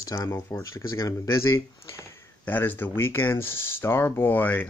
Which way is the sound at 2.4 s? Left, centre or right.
Left.